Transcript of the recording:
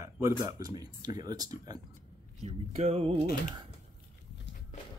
What if that was me? Okay, let's do that. Here we go.